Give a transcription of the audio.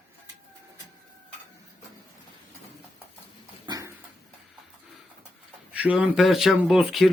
Şu ön perçem boz kirli.